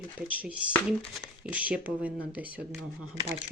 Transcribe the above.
5, 6, 7. І ще повинно десь одного. Ага, бачу.